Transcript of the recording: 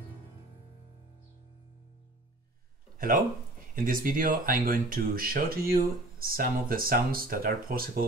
Hello, in this video I'm going to show to you some of the sounds that are possible